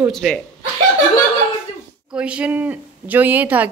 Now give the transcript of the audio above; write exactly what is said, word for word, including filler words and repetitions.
सोच रहे। क्वेश्चन जो ये था।